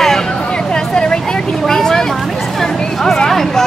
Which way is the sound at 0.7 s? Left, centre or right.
Centre.